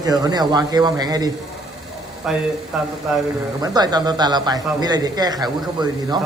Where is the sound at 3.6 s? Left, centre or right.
Centre.